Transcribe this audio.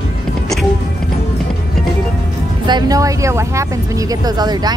Because I have no idea what happens when you get those other